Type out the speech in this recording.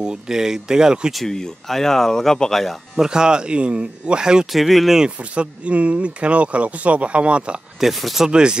Dee dagaal ku jebiyo ayaa laga baqayaa. Marka waxay u tahay bay leeyihin fursad in ninkan oo kale ku soo baxo maanta, dee fursad bay.